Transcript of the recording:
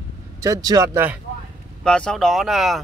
Trơn trượt này. Và sau đó là.